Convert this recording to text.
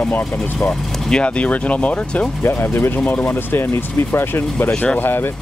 Mark on this car. You have the original motor too? Yep, I have the original motor on the stand. Needs to be freshened, but I still have it.